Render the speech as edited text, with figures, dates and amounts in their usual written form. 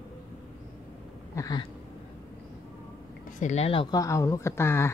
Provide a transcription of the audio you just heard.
นะคะ เสร็จแล้วเราก็เอาลูกตา